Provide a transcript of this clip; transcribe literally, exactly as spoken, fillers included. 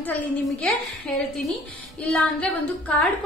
ಅಲ್ಲಿ ನಿಮಗೆ ಹೇಳ್ತೀನಿ, ಇಲ್ಲ ಅಂದ್ರೆ ಒಂದು ಕಾರ್ಡ್.